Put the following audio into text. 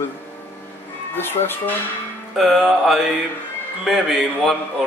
With this restaurant? I maybe in 1 or